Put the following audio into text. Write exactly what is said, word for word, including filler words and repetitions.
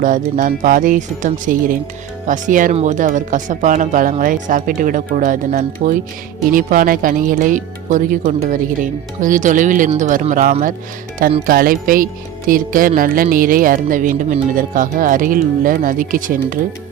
நான் பாதையை சுத்தம் செய்கிறேன். பசியாறும் போது அவர் கசப்பான பழங்களை சாப்பிட்டுவிடக்கூடாது. நான் போய் இனிப்பான கனிகளை பொறுக்கி கொண்டு வருகிறேன். வெகு தொலைவில் இருந்து வரும் ராமர் தன் களைப்பை தீர்க்க நல்ல நீரை அருந்த வேண்டும் என்பதற்காக அருகில் உள்ள நதிக்கு சென்று.